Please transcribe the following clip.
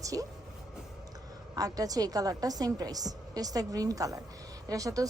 আর একটা আছে এই কালারটা, সেম প্রাইস, পেস্তা গ্রিন কালার। এটার সাথেও।